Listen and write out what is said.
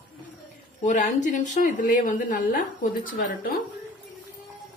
ஒரு 5 நிமிஷம் இதுலயே வந்து நல்லா கொதிச்சு வரட்டும்.